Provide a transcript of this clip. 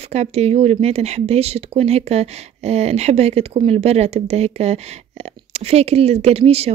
كعبة اليويو البنات نحبهاش تكون هكا، نحبها هكا تكون من برا تبدا هكا فيها كل القرميشه.